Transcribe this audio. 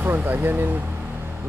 Front ah hianin.